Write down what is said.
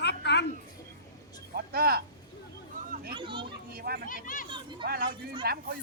ทับกัน พอตเตอร์ เช็คดูดีๆว่ามันเป็นว่าเรายืนล้ำเขาอยู่.